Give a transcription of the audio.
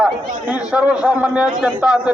ही सर्वसामान्य जनता.